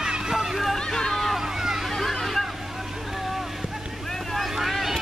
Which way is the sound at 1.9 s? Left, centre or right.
Centre.